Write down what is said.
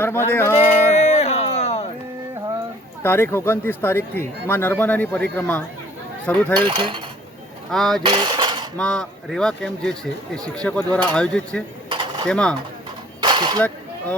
નર્મદે હર. તારીખ 29 તારીખથી માં નર્મદાની પરિક્રમા શરૂ થયેલ છે. આ જે માં રેવા કેમ્પ જે છે એ શિક્ષકો દ્વારા આયોજિત છે. તેમાં કેટલાક